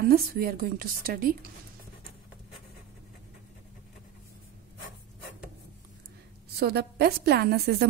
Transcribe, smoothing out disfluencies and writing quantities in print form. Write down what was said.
We are going to study. So the pes planus is the